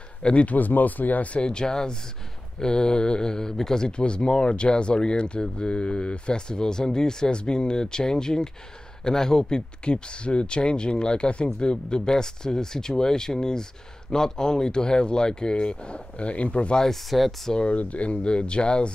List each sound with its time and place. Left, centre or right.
0.2 s speech: left
0.6 s speech: left
1.3 s speech: left
3.8 s speech: left
16.9 s speech: centre
17.6 s speech: left
18.2 s speech: left